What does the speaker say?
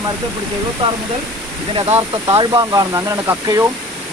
മരത്തെ പിടിച്ച് 76 മുതൽ ഇതിന്റെ യഥാർത്ഥ താഴ്ഭാഗം കാണുന്നത്. അങ്ങനെയാണ് കക്കയവും.